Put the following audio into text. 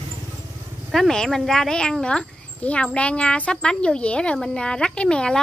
Có mẹ mình ra để ăn nữa. Chị Hồng đang sắp bánh vô dĩa rồi mình rắc cái mè lên.